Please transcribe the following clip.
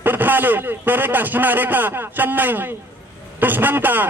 पुर्खाले कोरेका सीमारेखा सम्मै दुश्मनका।